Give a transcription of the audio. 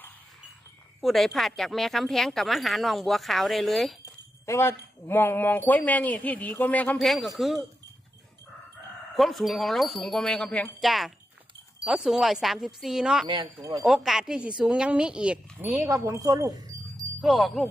ผู้ใดพลาดจากแม่คำแพงกับมาหาน้องบัวขาวได้เลย แต่ว่ามองควายแม่นี่ที่ดีก็แม่คำแพงก็คือ ความสูงของเราสูงกว่าแม่คำแพง จ้าเราสูง134เนาะ แม่นสูงร้อย โอกาสที่สิสูงยังมีอีก มีครับผมซั่วลูกซั่วออกลูก